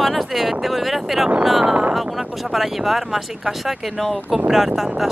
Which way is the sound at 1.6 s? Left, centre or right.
Right.